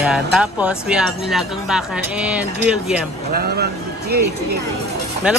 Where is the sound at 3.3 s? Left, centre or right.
Right.